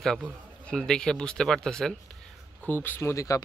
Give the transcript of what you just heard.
কাপড়, দেখে বুঝতে পারতেছেন খুব স্মুদি কাপড়।